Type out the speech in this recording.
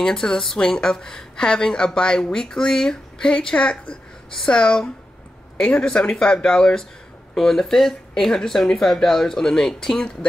Into the swing of having a bi-weekly paycheck. So $875 on the 5th, $875 on the 19th.